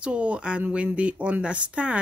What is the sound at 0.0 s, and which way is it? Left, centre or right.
A woman's voice, right.